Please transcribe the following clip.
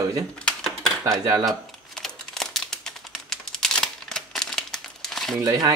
Chứ tải giả lập. Mình lấy hai.